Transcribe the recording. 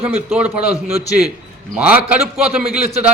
మీరు తోడ్పడాల్సింది వచ్చి మా కడుపు కోత మిగిలించడానికి.